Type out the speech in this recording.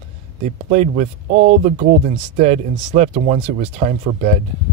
They played with all the gold instead and slept once it was time for bed.